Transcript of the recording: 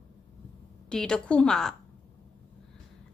ဒီတစ်ခုမှာ။